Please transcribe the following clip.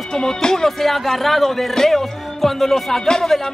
Como tú los he agarrado de reos. Cuando los agarro de la